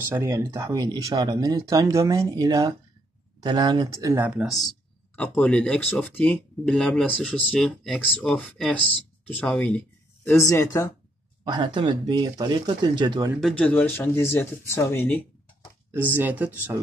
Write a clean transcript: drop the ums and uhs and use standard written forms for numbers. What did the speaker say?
سريع لتحويل إشارة من ال time domain إلى دلالة اللابلاس. أقول ال x of t باللابلاس إيش يصير؟ x of s تساوي لي ال zeta. راح نعتمد بطريقة الجدول. بالجدول إيش عندي؟ ال zeta تساوي لي، ال zeta تساوي.